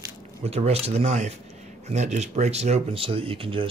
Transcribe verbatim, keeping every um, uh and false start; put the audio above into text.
with the rest of the knife, and that just breaks it open so that you can just